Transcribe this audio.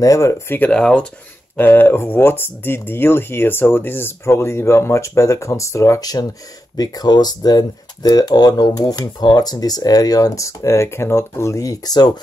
Never figured out what's the deal here. So this is probably a much better construction, because then there are no moving parts in this area and cannot leak. So